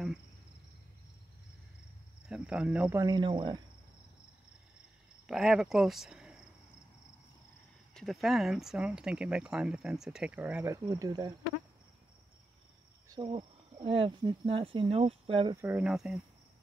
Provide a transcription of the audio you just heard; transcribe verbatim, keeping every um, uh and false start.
Haven't found no bunny nowhere. But I have it close to the fence. I don't think anybody climbed the fence to take a rabbit. Who would do that? So I have not seen no rabbit fur or nothing.